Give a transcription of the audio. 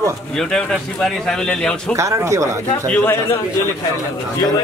एउटा एउटा सिफारिस हामीले ल्याउँछौँ। कारण के होला? यो भएन, यो लेखाएर ल्याउँछौँ।